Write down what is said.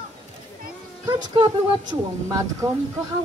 Kaczka była czułą matką i kochała.